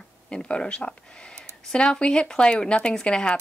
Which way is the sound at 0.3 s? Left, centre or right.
Centre.